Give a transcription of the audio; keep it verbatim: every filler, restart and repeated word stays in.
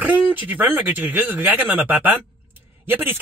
Yippity.